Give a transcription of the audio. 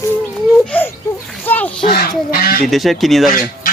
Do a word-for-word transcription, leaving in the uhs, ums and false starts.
বিদেশে কি নিয়ে যাবে?